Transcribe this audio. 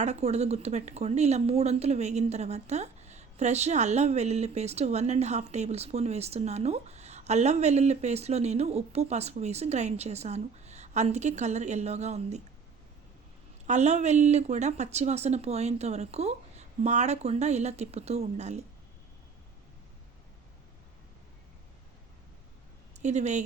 మాడకూడదు, గుర్తుపెట్టుకోండి. ఇలా మూడొంతులు వేగిన తర్వాత ఫ్రెష్ అల్లం వెల్లుల్లి paste 1.5 table spoon వేస్తున్నాను. అల్లం వెల్లుల్లి పేస్ట్లో నేను ఉప్పు పసుపు వేసి గ్రైండ్ చేశాను, అందుకే కలర్ ఎల్లోగా ఉంది. అల్లం వెల్లుల్లి కూడా పచ్చివాసన పోయేంత వరకు మాడకుండా ఇలా తిప్పుతూ ఉండాలి. ఇది వేగి.